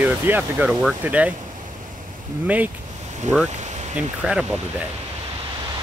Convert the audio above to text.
If you have to go to work today, make work incredible today.